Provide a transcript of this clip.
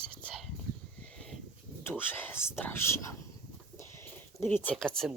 Це дуже страшно. Дивіться, яка цибуля.